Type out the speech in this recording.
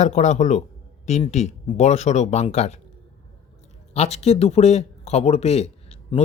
করা হলো তিনটি বড়সড় বাংকার। আজকে দুপুরে খবর পেয়ে।